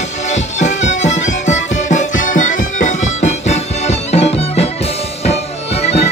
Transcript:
(no speech)